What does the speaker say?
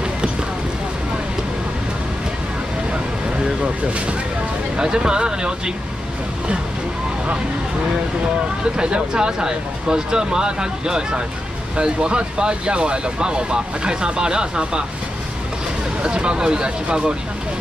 来，这麻辣牛筋，这提点炒菜，就是做麻辣汤就会使。但外口一包250来，200、500，啊开300了300，啊150来，150。